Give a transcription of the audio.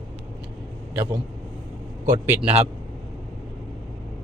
เดี๋ยวผม กดปิดนะครับ